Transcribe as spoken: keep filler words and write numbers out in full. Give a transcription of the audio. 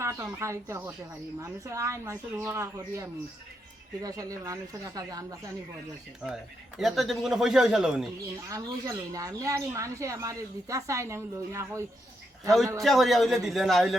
Carton খারিটা করতে পারি, মানুষের আইন মানুষের উপকার করি আমি। কিবা মানুষের একটা যান বাঁচানি ফরজ আছে। হয়, ইয়াতে তুমি কোনো পয়সা পয়সা লওনি? আমি পয়সা লই না, এমনি আর মানুষে আমার দিতা চাই না, আমি লই না কই। হ্যাঁ, ইচ্ছা করিয়া হইলে দিলে, না হইলে।